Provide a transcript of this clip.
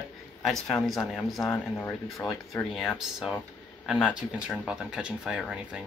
I just found these on Amazon and they're rated for like 30 amps, so I'm not too concerned about them catching fire or anything.